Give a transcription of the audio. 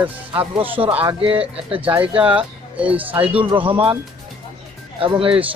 7 বছর আগে একটা জায়গা এই সাইদুল রহমান এবং এই।